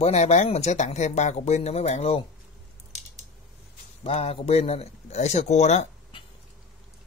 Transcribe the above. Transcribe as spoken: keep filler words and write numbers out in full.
Bữa nay bán mình sẽ tặng thêm ba cục pin cho mấy bạn luôn. Ba cục pin để sơ cua đó.